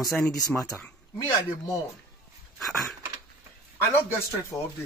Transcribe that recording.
Concerning this matter. Me, I dey mourn. I no get strength for update.